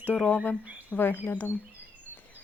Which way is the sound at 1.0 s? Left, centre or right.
Left.